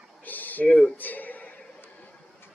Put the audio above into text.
Shoot.